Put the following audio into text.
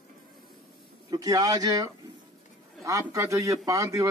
क्योंकि आज आपका जो ये 5 दिवस।